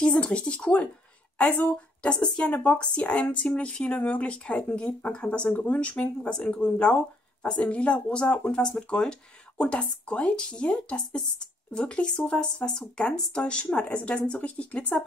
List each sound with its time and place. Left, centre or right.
0.0 s speech: centre
1.5 s speech: left
2.0 s speech: left